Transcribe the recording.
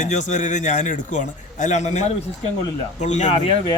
Jose Pereira ഞാനും എടുക്കുവാണ്. അതിൽ അണ്ണനെ വിശ്വസിക്കാൻ കൊള്ളില്ല. ഞാൻ അറിയാതെ.